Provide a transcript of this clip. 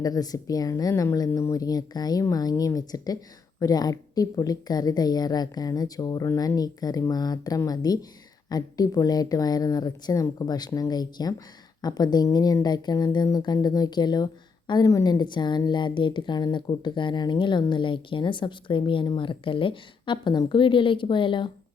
റെസിപ്പിയാണ്. നമ്മളിന്ന് മുരിങ്ങക്കായും മാങ്ങയും വെച്ചിട്ട് ഒരു അടിപൊളി കറി തയ്യാറാക്കുകയാണ്. ചോറുണ്ണാൻ ഈ കറി മാത്രം മതി. അടിപൊളിയായിട്ട് വയറ് നിറച്ച് നമുക്ക് ഭക്ഷണം കഴിക്കാം. അപ്പോൾ അതെങ്ങനെ ഉണ്ടാക്കണമെന്നൊന്ന് കണ്ടു നോക്കിയാലോ. അതിന് മുന്നേ എന്റെ ചാനൽ ആദ്യമായിട്ട് കാണുന്ന കൂട്ടുകാരാണെങ്കിൽ ഒന്ന് ലൈക്ക് ചെയ്യാനും സബ്സ്ക്രൈബ് ചെയ്യാനും മറക്കല്ലേ. അപ്പോൾ നമുക്ക് വീഡിയോയിലേക്ക് പോയാലോ.